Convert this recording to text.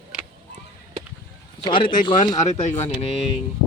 So ari tay kuan ining.